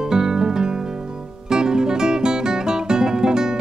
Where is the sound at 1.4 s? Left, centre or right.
Right.